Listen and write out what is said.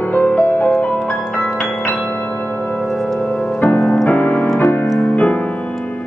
(no speech)